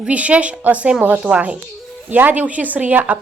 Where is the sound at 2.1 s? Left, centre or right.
Right.